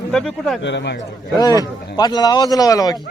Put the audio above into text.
डबे कुठं आहे? पाटलाला आवाज लावायला बाकी.